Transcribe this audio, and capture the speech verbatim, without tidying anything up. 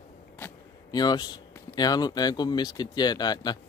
Jos te haluatte kumminkin tietää, että.